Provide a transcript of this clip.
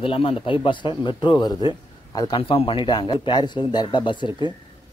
அது இல்லாமல் அந்த பைபாஸில் மெட்ரோ வருது, அது கன்ஃபார்ம் பண்ணிட்டாங்க. பாரிஸ்லேருந்து டேரெக்டாக பஸ் இருக்குது.